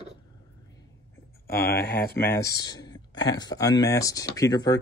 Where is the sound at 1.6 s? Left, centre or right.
Left.